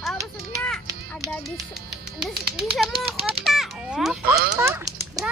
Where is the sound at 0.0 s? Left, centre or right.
Centre.